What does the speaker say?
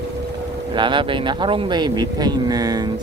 라나베이는 하롱베이 밑에 있는